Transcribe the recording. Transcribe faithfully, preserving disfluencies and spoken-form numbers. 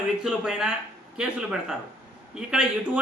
వ్యక్తులపైన కేసులు పెడతారు. ఇక్కడ ఎటువంటి